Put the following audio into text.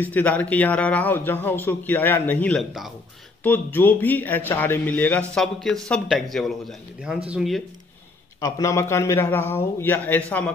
रिश्तेदार के यहाँ रह रहा हो जहां उसको किराया नहीं लगता हो, तो जो भी HRA मिलेगा सब के सब टैक्सेबल हो जाएंगे। ध्यान से सुनिए, अपना मकान में रह रहा हो या ऐसा।